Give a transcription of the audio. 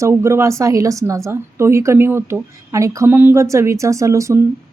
उग्रवास आहे लसणाचा तोही कमी होतो आणि खमंग चवीचा असा लसूण.